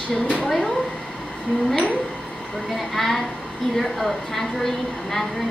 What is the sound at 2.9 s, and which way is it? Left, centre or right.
A woman's voice, centre.